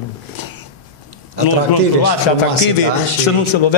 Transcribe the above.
atractive, atractive, da? Și să nu se lovească.